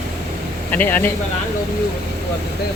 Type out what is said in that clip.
อันนี้ balance ลมอยู่ตัวฟิลเตอร์